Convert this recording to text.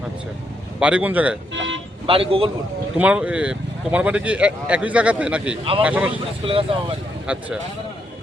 আচ্ছা, বাড়ি কোন জায়গায়? বাড়ি গোকুলপুর। তোমার বাড়ি কি একই জায়গাতে নাকি পাশাপাশি? আমার গোকুলপুর স্কুলের কাছে আমার বাড়ি। আচ্ছা।